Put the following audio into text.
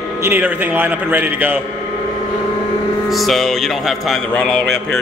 You need everything lined up and ready to go. So you don't have time to run all the way up here.